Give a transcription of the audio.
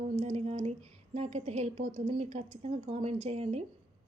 ఉందని కానీ నాకైతే హెల్ప్ అవుతుంది. మీరు ఖచ్చితంగా కామెంట్ చేయండి.